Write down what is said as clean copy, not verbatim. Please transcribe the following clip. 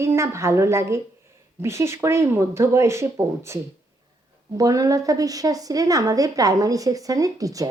না ভালো লাগে, বিশেষ করে এই মধ্যবয়সে পৌঁছে। বনলতা বিশ্বাস ছিলেন আমাদের প্রাইমারি সেকশানের টিচার।